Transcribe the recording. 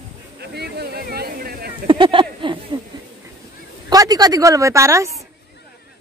कति कति गोल भयो पारस?